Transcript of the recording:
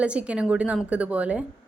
ചിക്കനും കൂടി നമുക്കിതുപോലെ